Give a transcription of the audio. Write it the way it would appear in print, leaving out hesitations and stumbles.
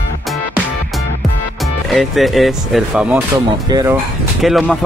Este es el famoso mosquero. ¿Qué es lo más